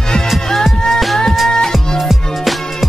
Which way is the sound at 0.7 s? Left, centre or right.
Centre.